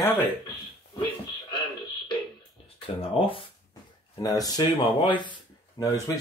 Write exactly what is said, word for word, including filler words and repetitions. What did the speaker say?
Have it. Rinse and spin. Just turn that off. And now Sue, my wife, knows which